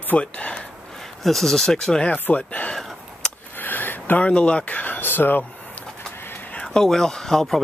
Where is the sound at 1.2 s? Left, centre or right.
Centre.